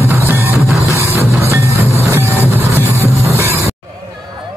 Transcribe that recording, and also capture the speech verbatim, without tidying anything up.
(no speech)